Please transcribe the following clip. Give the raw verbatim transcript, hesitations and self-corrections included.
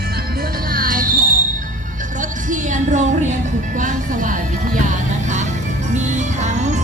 ลวดลายของ รถเทียนโรงเรียนกุดกว้างสว่างวิทยานะคะ มีทั้ง